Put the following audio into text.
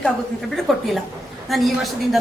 ಆಗುತ್ತೆ ಅಂತ ಬಿಟ್ಟು ಕೊಟ್ಟಿಲ್ಲ. ನಾನು ಈ ವರ್ಷದಿಂದ.